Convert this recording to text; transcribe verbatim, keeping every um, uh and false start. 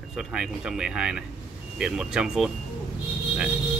Xuất hai không một hai này, điện một trăm vôn. Đấy.